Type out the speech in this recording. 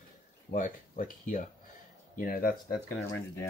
Like here, you know, that's going to render down.